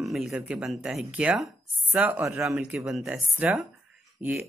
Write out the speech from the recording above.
मिलकर के बनता है ज्ञ, स और र मिलकर बनता है स्र, ये।